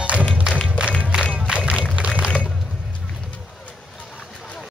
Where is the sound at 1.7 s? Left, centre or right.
Right.